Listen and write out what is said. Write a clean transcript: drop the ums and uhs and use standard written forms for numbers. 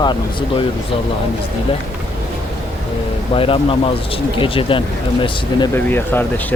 Karnımızı doyururuz Allah'ın izniyle. Bayram namazı için geceden Mescid-i Nebevi'ye kardeşler.